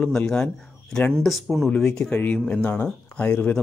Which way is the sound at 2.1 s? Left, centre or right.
Centre.